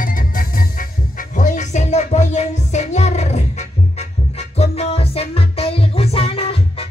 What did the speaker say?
Hoy se lo voy a enseñar cómo se mata el gusano.